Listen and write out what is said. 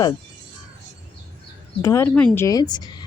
घर म्हणजेच.